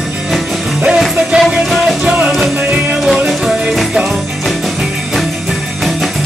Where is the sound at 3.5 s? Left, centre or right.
Centre.